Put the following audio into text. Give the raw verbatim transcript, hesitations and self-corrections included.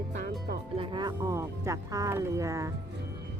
ตามเกาะนะคะ ออกจากท่าเรือ